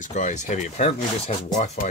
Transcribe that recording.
This guy is heavy. Apparently this has Wi-Fi